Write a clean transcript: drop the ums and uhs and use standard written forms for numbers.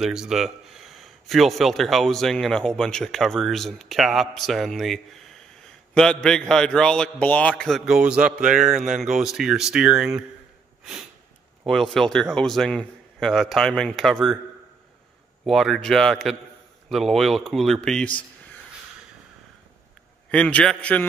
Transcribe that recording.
There's the fuel filter housing and a whole bunch of covers and caps and that big hydraulic block that goes up there and then goes to your steering, oil filter housing, timing cover, water jacket, little oil cooler piece, injection.